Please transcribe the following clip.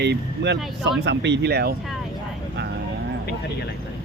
เมื่อ ใช่ย้อน 2-3 ปีที่แล้ว ใช่ใช่ อ่า เป็นคดีอะไรครับ?